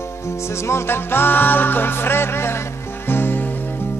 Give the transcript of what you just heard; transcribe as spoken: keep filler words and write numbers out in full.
Se smonta il palco in fretta.